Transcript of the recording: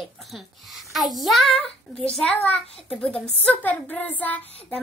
A ja bih žela da budem super brza, da